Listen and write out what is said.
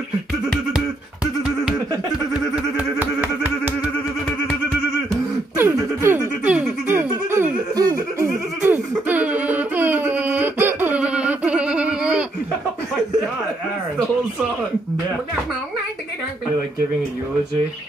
Oh my god, Aaron. The whole song. Yeah. You're like giving a eulogy.